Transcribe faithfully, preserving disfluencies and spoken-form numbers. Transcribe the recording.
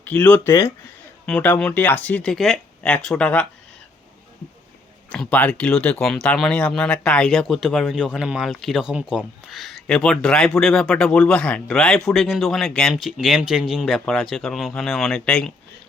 কিলোতে মোটামুটি আশি থেকে একশো টাকা পার কিলোতে কম। তার মানে আপনারা একটা আইডিয়া করতে পারবেন যে ওখানে মাল কীরকম কম। এরপর ড্রাই ফুডের ব্যাপারটা বলবো। হ্যাঁ, ড্রাই ফুডে কিন্তু ওখানে game game changing ব্যাপার আছে, কারণ ওখানে অনেকটাই।